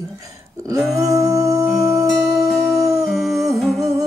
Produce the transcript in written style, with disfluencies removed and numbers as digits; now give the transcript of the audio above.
Lose.